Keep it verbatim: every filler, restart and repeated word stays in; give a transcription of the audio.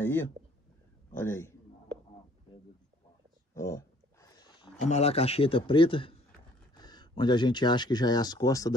Aí, ó. Olha aí. Ó. A malacacheta preta, onde a gente acha que já é as costas da